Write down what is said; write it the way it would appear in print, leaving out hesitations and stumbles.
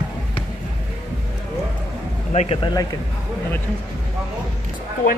I like it, I like it. Dame chance.